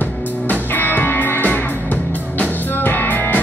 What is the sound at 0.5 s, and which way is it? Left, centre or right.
Music, left.